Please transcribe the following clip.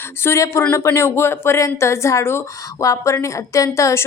सूर्य पूर्णपणे उगवेपर्यंत झाडू वापरणे अत्यंत अशुभ.